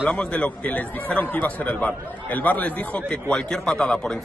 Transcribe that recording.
Hablamos de lo que les dijeron que iba a ser el VAR. El VAR les dijo que cualquier patada por encima